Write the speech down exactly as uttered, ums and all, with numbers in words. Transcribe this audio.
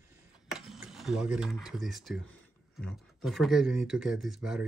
Plug it into these two. You know, don't forget you need to get this battery.